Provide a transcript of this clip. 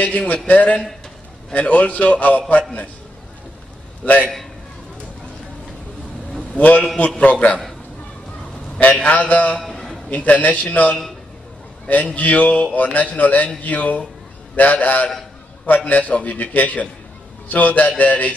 Engaging with parents and also our partners like World Food Program and other international NGO or national NGO that are partners of education, so that there is